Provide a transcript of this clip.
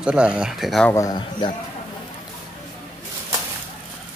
Rất là thể thao và đẹp.